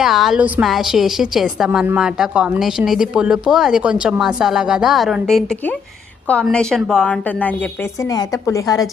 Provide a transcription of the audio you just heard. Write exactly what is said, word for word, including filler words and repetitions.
ఆలు స్మాష్ చేసి చేస్తామన్నమాట. కాంబినేషన్ ఇది పులుపు, అది కొంచెం మసాలా కదా, ఆ రెండింటికి కాంబినేషన్ బాగుంటుందని చెప్పేసి నేనైతే పులిహోర.